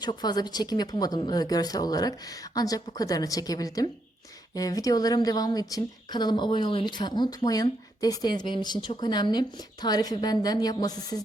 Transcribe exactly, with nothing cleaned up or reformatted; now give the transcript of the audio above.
Çok fazla bir çekim yapamadım e, görsel olarak. Ancak bu kadarını çekebildim. E, videolarım devamı için kanalıma abone olmayı lütfen unutmayın. Desteğiniz benim için çok önemli. Tarifi benden, yapması sizden.